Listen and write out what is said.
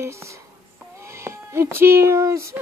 The tears.